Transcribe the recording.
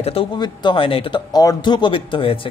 এটা তো উপবৃত্ত হয় না, এটা তো অর্ধ উপবৃত্ত হয়েছে।